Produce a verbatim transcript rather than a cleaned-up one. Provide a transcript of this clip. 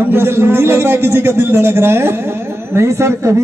मुझे नहीं लग रहा है किसी का दिल धड़क रहा है। नहीं सर, कभी।